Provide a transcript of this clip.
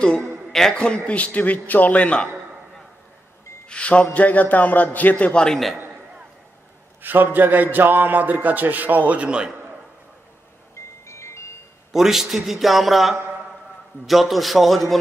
এখন piece TV চলে না, সব জায়গাতে আমরা যেতে পারি না, সব জায়গায় যাওয়া আমাদের কাছে সহজ নয়। পরিস্থিতিকে আমরা যত সহজ মনে